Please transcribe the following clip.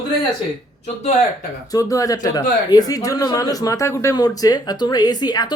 গোদরেজ আছে 14,000 টাকা। 14,000 টাকা। 14,000 টাকা। এসির জন্য মানুষ মাথা কুটে মরছে, আর তোমরা এসি এত।